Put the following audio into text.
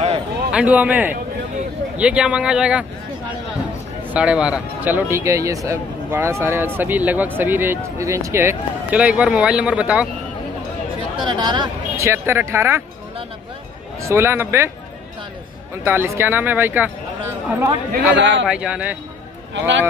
अंडुआ में है। ये क्या मांगा जाएगा? 12.5। चलो ठीक है, ये सब बड़ा सारे सभी लगभग सभी रेंज के है। चलो एक बार मोबाइल नंबर बताओ। 7618 7618 1690 39। क्या नाम है भाई का? अबरार भाई जान है। और।